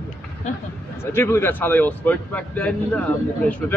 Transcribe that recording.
So I do believe that's how they all spoke back then. The British were very